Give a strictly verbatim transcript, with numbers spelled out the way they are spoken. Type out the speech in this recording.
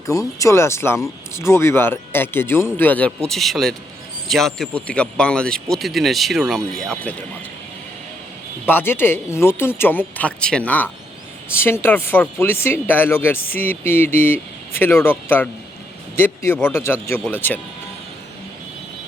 চলে আসলাম রবিবার একে জুন দুই হাজার পঁচিশ সালের জাতীয় পত্রিকা বাংলাদেশ প্রতিদিনের শিরোনাম নিয়ে আপনাদের মাঝে। বাজেটে নতুন চমক থাকছে না, centre for policy ডায়ালগের CPD fellow doctor Debapriya Bhattacharya বলেছেন।